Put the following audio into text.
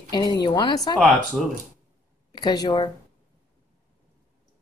Anything you want to say? Oh, absolutely. Because you're.